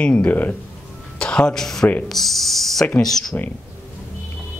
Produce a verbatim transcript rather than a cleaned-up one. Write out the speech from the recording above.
Finger, third fret, second string.